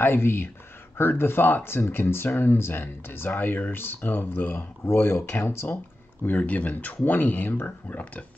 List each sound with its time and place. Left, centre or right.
0.0 s speech: left
6.2 s speech: left